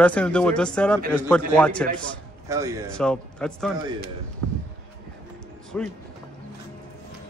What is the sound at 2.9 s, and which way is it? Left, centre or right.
Speech, centre.